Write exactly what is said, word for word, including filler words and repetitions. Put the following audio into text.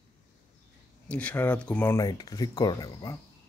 সারা রাত ঘুমাও না, এটা ঠিক করো না বাবা।